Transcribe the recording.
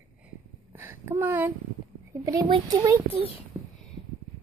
Come on. Everybody wakey wakey.